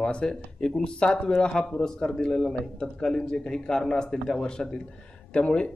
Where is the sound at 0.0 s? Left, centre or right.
Left.